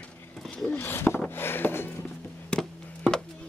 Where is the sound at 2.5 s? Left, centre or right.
Centre.